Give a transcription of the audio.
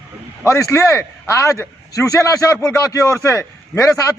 और इसलिए आज शिवसेना शहर पुलगांव की ओर से मेरे साथ।